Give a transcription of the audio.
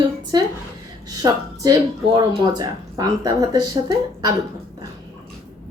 হচ্ছে সবচেয়ে বড় মজা, পান্তা ভাতের সাথে আলু ভর্তা।